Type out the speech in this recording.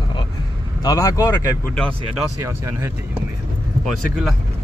Tää on vähän korkeampi kuin Dacia. Dacia olisi jäänyt heti jumiin. Vois se kyllä.